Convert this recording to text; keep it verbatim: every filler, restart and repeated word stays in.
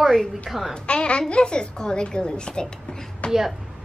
We can't. And this is called a glue stick. Yep.